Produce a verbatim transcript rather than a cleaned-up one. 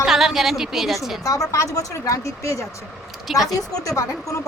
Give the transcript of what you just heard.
Colour guarantee পেয়ে যাচ্ছেন। তাও আবার পাঁচ বছরের গ্যারান্টি পেয়ে যাচ্ছেন। ঠিক আছে। ইউজ করতে পারেন, কোনো।